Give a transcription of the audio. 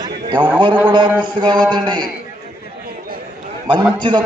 ఎవ్వరు కూడా మిస్ కావద్దండి. మంచి.